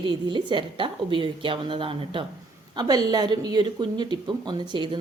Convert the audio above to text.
രീതിയിൽ ചിരട്ട ഉപയോഗിക്കാവുന്നതാണ് കേട്ടോ. അപ്പോൾ എല്ലാവരും ഈ ഒരു കുഞ്ഞു ടിപ്പും ഒന്ന് ചെയ്ത്